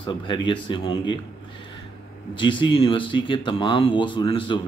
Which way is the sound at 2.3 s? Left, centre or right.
Left.